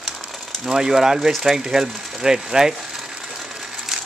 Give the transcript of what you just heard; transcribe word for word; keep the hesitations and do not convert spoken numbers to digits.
No, you are always trying to help red, right?